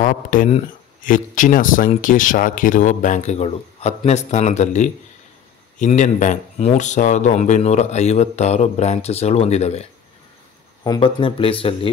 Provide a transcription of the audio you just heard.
Top 10 ಹೆಚ್ಚಿನ ಸಂಖ್ಯೆ ಶಾಖೆ ಇರುವ ಬ್ಯಾಂಕ್ಗಳು. 10ನೇ ಸ್ಥಾನದಲ್ಲಿ ಇಂಡಿಯನ್ ಬ್ಯಾಂಕ್ 3956 ಬ್ರಾಂಚಸ್ಗಳು ಹೊಂದಿದ್ದಾವೆ. 9ನೇ ಪ್ಲೇಸಲ್ಲಿ.